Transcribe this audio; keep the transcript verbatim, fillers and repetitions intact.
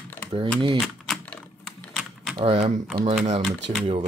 Very neat. All right, I'm, I'm running out of material.